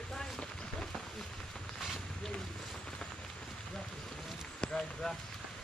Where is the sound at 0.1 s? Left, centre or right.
Centre.